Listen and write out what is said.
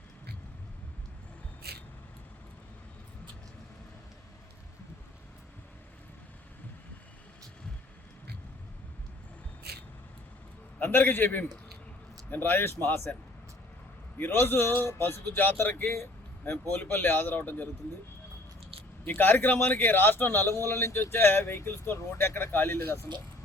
అందరికీ జై భీమ్. నేను రాజేష్ మహాసేన్. ఈరోజు పసుపు జాతరకి మేము పోలిపల్లి హాజరవడం జరుగుతుంది. ఈ కార్యక్రమానికి రాష్ట్రం నలుమూలల నుంచి వచ్చే వెహికల్స్తో రోడ్డు ఎక్కడ ఖాళీ లేదు అసలు.